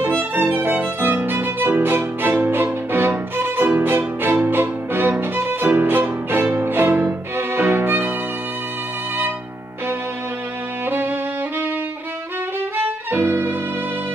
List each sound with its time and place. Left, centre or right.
0.2 s violin: right
4.5 s music: right
7.3 s violin: right
10.9 s violin: right
12.7 s violin: right